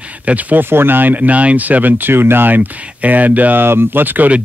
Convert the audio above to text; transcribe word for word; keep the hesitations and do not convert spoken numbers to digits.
That's four four nine, nine seven two nine. And um, let's go to